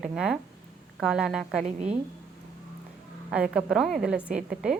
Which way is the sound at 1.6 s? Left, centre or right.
Right.